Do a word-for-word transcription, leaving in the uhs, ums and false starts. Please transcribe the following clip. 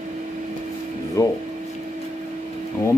So.